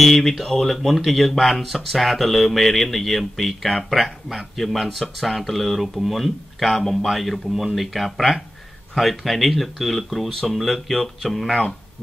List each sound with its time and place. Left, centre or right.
0.0 s speech: centre